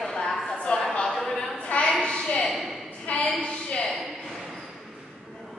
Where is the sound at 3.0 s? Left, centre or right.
Left.